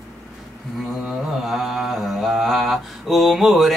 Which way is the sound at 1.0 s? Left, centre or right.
Centre.